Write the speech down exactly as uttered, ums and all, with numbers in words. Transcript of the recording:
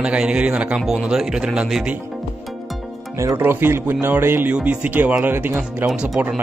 കൈനകരി നടക്കാൻ പോകുന്നത് ഇരുപത്തിരണ്ടാം തീയതി. നെഹ്റു ട്രോഫിയിൽ പുന്നോടയിൽ യു ബി സിക്ക് വളരെയധികം ഗ്രൗണ്ട് സപ്പോർട്ട്.